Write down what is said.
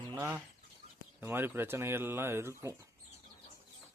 இந்த மாதிரி பிரச்சனைகள்லாம் இருக்கும்.